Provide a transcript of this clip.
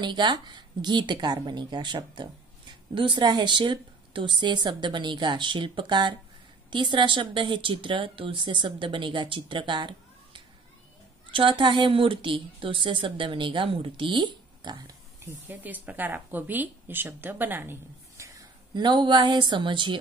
बनेगा गीतकार बनेगा शब्द। दूसरा है शिल्प, तो उससे शब्द बनेगा शिल्पकार। तीसरा शब्द है चित्र, तो उससे शब्द बनेगा चित्रकार। चौथा है मूर्ति, तो उससे शब्द बनेगा मूर्तिकार। ठीक है, तो इस प्रकार आपको भी ये शब्द बनाने हैं। नौवा है समझिए।